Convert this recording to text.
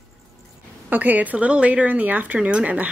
Okay, it's a little later in the afternoon and the